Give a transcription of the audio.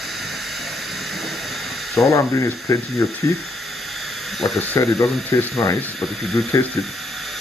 So all I'm doing is painting your teeth. Like I said, it doesn't taste nice, but if you do taste it,